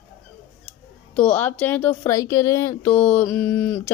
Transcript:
तो आप चाहें तो फ्राई करें तो।